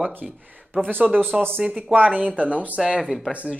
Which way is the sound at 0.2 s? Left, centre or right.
Centre.